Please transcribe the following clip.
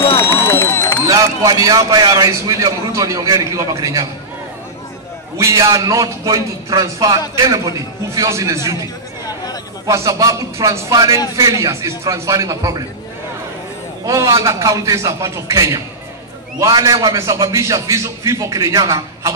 Na kwa niaba ya Rais William Ruto niongee nikiwa hapa Kirinyaga. We are not going to transfer anybody who fails in his duty. Kwa sababu transferring failures is transferring a problem. All other counties are part of Kenya. Wale wamesababisha vifo Kirinyaga.